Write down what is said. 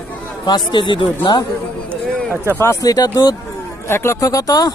5 KG দুধ না? আচ্ছা, 5 লিটার দুধ 1 লক্ষ কত?